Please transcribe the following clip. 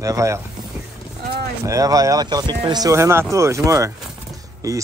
Leva ela. Ai, leva ela que ela tem que conhecer o Renato hoje, amor. Isso.